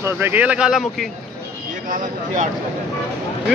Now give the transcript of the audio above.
100 रुपये की। ये काला मुखी? ये काला मुखी 800।